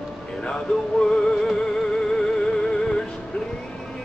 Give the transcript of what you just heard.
In other words, please.